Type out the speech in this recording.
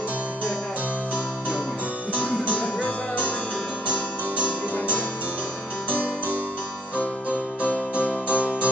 No, man. Where's our internet? Is he back there?